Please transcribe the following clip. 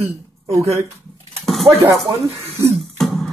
Okay. I got one.